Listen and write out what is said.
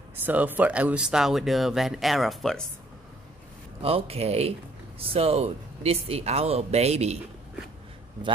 So first I will start with the Vanera first. Okay, so this is our baby.